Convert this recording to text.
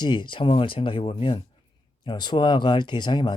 상황을 생각해 보면 소화가 할 대상이 많.